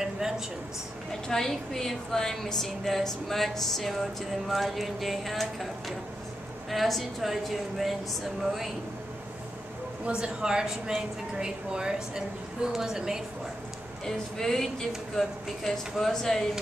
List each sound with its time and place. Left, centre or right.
1.3 s a woman's voice: centre
10.0 s a woman's voice: centre
14.0 s a woman's voice: centre